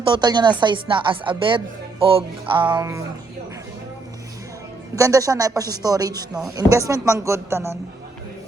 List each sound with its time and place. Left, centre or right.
0.0 s a woman's voice: centre
4.9 s speech: centre